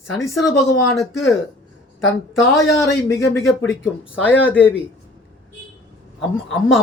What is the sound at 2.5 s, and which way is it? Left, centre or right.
Speech, centre.